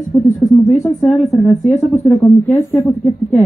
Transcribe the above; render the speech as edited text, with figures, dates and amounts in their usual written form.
που τις χρησιμοποιήσαν σε άλλες εργασίες όπως τυροκομικές και αποθηκευτικές.